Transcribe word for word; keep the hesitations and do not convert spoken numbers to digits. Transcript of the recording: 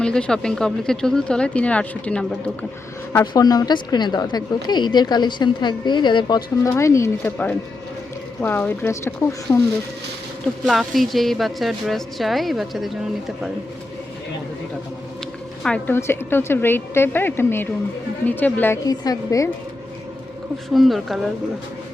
Mallika shopping কমপ্লেক্সের চতুর্থ তলায় তিনের আটষট্টি নাম্বার দোকান। আর ফোন নাম্বারটা স্ক্রিনে দেওয়া থাকবে। ওকে, ঈদের কালেকশন থাকবে, যাদের পছন্দ হয় নিয়ে নিতে পারেন। ওয়াও, এই ড্রেসটা খুব সুন্দর, একটু ফ্লাফি যেই বাচ্চারা ড্রেস চায় এই বাচ্চাদের জন্য নিতে পারেন। এটার মধ্যে দুটা কালার হবে। আর একটা হচ্ছে একটা হচ্ছে রেড টাইপের, একটা মেরুন, নিচে ব্ল্যাকই থাকবে। খুব সুন্দর কালারগুলো।